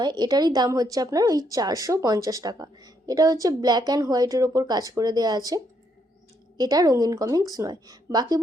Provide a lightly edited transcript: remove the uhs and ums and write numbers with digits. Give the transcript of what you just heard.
এটারই দাম হচ্ছে আপনার ওই 450 টাকা। এটা হচ্ছে ব্ল্যাক অ্যান্ড হোয়াইটের ওপর কাজ করে দেওয়া আছে, এটা রঙিন কমিক্স নয়। বাকি।